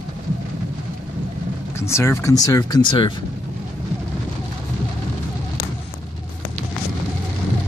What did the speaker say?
Conserve, conserve, conserve.